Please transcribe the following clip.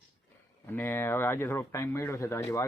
અને હવે આજે થોડોક ટાઈમ મળ્યો છે તો આજે વાવી.